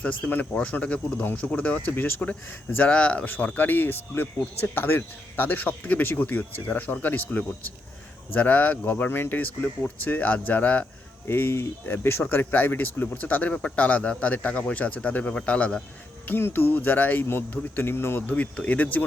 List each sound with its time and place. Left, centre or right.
0.0 s speech: left
11.3 s speech: left
18.3 s speech: centre